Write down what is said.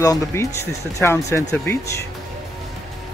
Along the beach, this is the town centre beach.